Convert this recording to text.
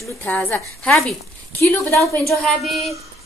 تازه. هبی کیلو بده و 50 هبی.